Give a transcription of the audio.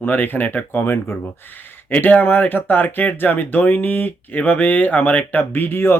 ওনার এখানে একটা কমেন্ট করব। এটা আমার একটা টার্গেট যে আমি দৈনিক এভাবে আমার একটা ভিডিও।